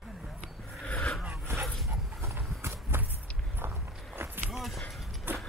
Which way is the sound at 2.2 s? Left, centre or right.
Right.